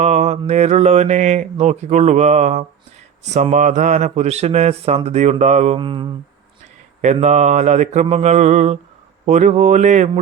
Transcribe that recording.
നേരുള്ളവനെ നോക്കിക്കൊള്ളുക. സമാധാന പുരുഷന് സന്തതിയുണ്ടാകും. എന്നാൽ അതിക്രമങ്ങൾ ഒരുപോലെ.